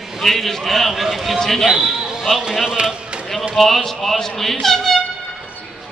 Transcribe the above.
Gate is down. We can continue. Well, we have a pause. Pause, please.